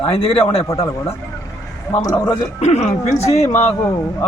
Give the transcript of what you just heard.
ఆయన దగ్గరే ఉన్నాయి పట్టాలు కూడా. మమ్మల్ని ఒకరోజు పిలిచి మాకు.